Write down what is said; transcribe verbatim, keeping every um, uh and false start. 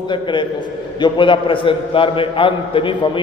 Decretos, yo pueda presentarme ante mi familia.